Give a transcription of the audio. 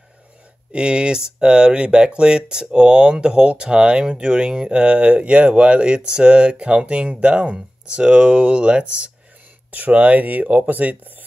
Is really backlit on the whole time during while it's counting down. So let's try the opposite.